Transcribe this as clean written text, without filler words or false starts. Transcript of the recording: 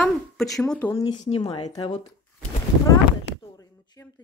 Там почему-то он не снимает, а вот правая штора ему чем-то.